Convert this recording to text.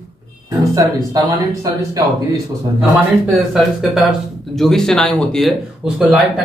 Service, permanent service क्या होती है इसको समझिए। परमानेंट सर्विस के तहत जो भी सेनाएं होती है उसको लाइफ टाइम।